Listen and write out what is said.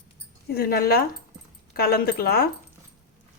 இது நல்லா கலந்துக்கலாம்.